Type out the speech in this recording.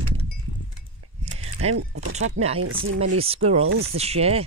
I've got to admit, I haven't seen many squirrels this year.